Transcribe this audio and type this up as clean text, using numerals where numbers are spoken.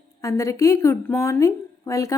అందరికీ good morning. Welcome.